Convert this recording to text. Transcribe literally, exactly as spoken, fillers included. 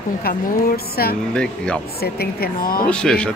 Com camurça. Legal. setenta e nove. Ou seja,